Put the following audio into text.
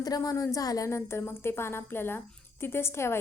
मंत्र म्हणून झाल्यानंतर मग ते पान आपल्याला तिथेच ठेवायचं.